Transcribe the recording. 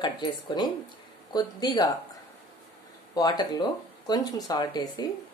Cut చేసుకుని కొద్దిగా వాటర్లో కొంచెం సాల్ట్ వేసి.